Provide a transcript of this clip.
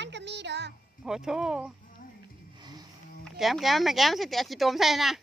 มันก็มีเด้อ โอ้โธ่ แก้ม แก้ม แม่แก้มสิเตะขี้ตมใส่นะ